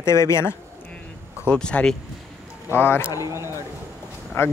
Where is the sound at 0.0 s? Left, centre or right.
Left.